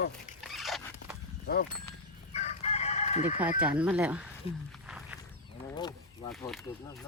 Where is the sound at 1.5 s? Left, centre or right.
Left.